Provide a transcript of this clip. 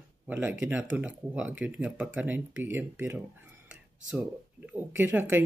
Wala ginato nakuha gyud nga pagka 9 PM, pero so okay ra kay.